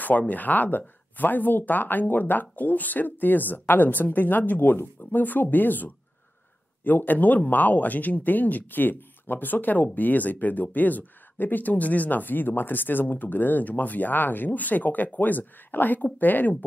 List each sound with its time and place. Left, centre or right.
0.3 s speech: left